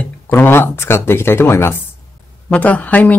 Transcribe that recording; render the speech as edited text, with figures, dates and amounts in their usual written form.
このまま使っていきたいと思います。また、背面。